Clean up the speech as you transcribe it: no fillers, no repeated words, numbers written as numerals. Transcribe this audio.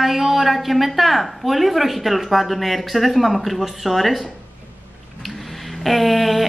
Η ώρα και μετά. Πολύ βροχή τέλος πάντων έριξε, δεν θυμάμαι ακριβώς τις ώρες.